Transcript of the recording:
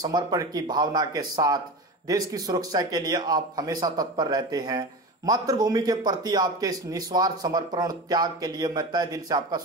समर्पण की भावना के साथ देश की सुरक्षा के लिए आप हमेशा तत्पर रहते हैं। मातृभूमि के प्रति आपके इस निस्वार्थ समर्पण और त्याग के लिए मैं तहे दिल से आपका।